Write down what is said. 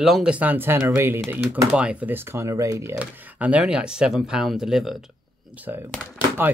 Longest antenna really that you can buy for this kind of radio, and they're only like £7 delivered. So I